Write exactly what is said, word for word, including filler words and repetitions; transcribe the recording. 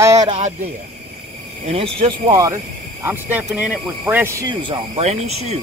Bad idea. And it's just water. I'm stepping in it with fresh shoes on, brand new shoes.